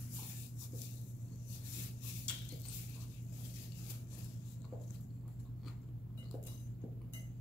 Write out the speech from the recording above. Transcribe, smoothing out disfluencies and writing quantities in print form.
(no speech)